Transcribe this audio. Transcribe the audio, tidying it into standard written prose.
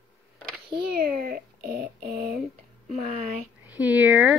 Here in my Here.